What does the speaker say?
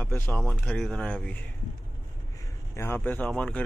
पे सामान खरीदना है अभी, यहाँ पे सामान खरीद।